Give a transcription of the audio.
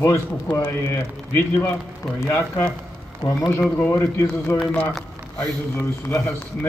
Vojsku koja je vidljiva, koja je jaka, koja može odgovoriti izazovima, a izazovi su danas ne.